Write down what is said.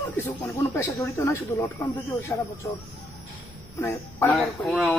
কিছু মানে কোনো পেশা জড়িত না, শুধু লটকন বিক্রি করে সারা বছর মানে পারাপার করে।